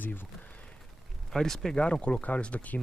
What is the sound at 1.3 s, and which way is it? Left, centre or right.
Speech, centre.